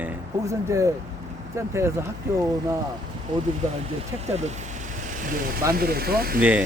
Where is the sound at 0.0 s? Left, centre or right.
Centre.